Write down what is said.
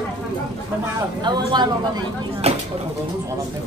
我。